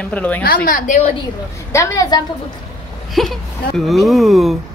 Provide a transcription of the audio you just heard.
Siempre lo ven así. Mamma, devo dirlo. Dame la zampa.